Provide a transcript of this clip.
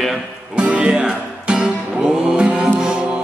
Уе.